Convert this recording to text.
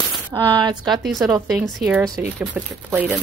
It's got these little things here so you can put your plate in.